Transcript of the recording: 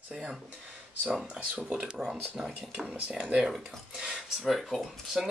So yeah, so I swiveled it wrong, so now I can't get him to stand. There we go. It's very cool. So.